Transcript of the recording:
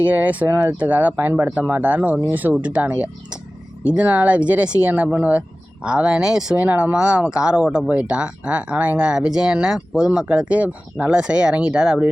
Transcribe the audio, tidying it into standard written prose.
ரசிகர்களை சுயநலத்துக்காக பயன்படுத்த மாட்டார்னு ஒரு நியூஸை விட்டுட்டானுங்க. இதனால விஜய் ரசிகர் என்ன பண்ணுவார்? அவனே சுயநலமாக அவன் காரை ஓட்ட போயிட்டான். ஆனால் எங்கள் விஜய் அண்ணன் பொதுமக்களுக்கு நல்லது செய்ய இறங்கிட்டார். அப்படி.